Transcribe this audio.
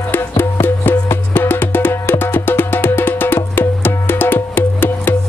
(no speech)